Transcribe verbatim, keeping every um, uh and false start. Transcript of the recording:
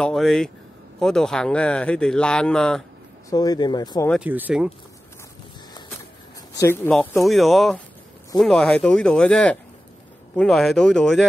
落去嗰度行嘅，佢哋爛嘛，所以佢哋咪放一條繩，直落到呢度咯。本來係到呢度嘅啫，本來係到呢度嘅啫。